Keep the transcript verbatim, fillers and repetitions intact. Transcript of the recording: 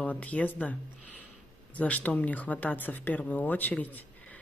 Отъезда, за что мне хвататься в первую очередь.